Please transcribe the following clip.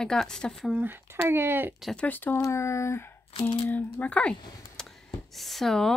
I got stuff from Target, a thrift store, and Mercari. So